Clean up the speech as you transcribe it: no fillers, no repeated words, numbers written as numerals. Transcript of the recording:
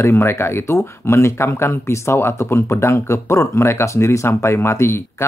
Mereka itu menikamkan pisau ataupun pedang ke perut mereka sendiri sampai mati.